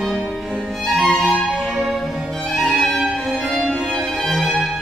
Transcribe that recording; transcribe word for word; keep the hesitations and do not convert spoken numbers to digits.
(no speech)